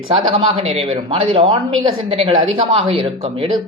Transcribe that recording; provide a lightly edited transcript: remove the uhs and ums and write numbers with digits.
சாதகமாக நிறைவேறும். மனதில் ஆன்மீக சிந்தனைகள் அதிகமாக இருக்கும்.